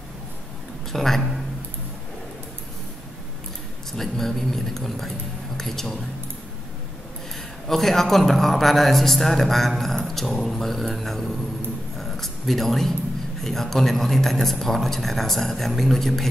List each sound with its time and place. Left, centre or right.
0.9 s speech: centre
3.9 s speech: centre
7.6 s a man's voice: centre